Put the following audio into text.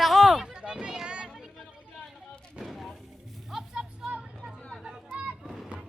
Ako!